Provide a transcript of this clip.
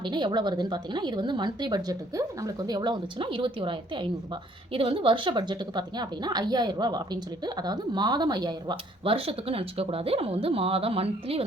அப்படின்னா எவ்வளோ வருதுன்னு பார்த்தீங்கன்னா, இது வந்து மந்த்லி பட்ஜெட்டுக்கு நம்மளுக்கு வந்து எவ்வளோ வந்துச்சுன்னா 21,500 ரூபா. இது வந்து வருஷ பட்ஜெட்டுக்கு பார்த்தீங்க அப்படின்னா 5000 ரூபா அப்படின்னு சொல்லிட்டு, அதாவது மாதம் 5000 ரூபா, வருஷத்துக்குன்னு நினச்சிக்க கூடாது. நம்ம வந்து மாதம் மந்த்லி.